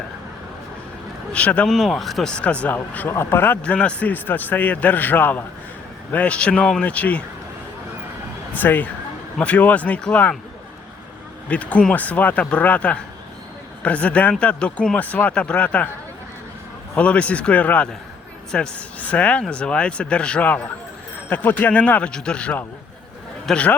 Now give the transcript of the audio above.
Ще давно хтось сказав, що апарат для насильства — це є держава. Весь чиновничий цей мафіозний клан від кума свата брата президента до кума свата брата голови сільської ради. Це все називається держава. Так от, я ненавиджу державу. Держава.